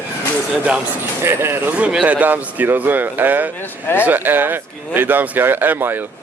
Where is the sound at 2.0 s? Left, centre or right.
Centre.